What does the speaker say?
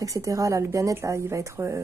Etc. Là, le bien-être, là, il va être